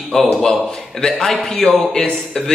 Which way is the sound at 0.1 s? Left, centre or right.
Centre.